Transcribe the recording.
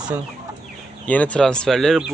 Yeni transferleri.